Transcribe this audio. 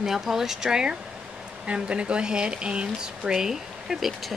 Nail polish dryer, and I'm going to go ahead and spray her big toe.